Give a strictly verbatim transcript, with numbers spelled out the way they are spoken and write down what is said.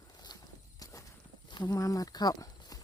ลงมามัดเข้า